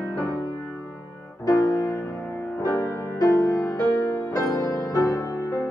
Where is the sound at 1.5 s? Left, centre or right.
Left.